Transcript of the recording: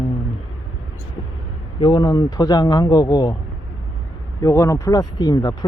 요거는 도장한 거고, 요거는 플라스틱입니다.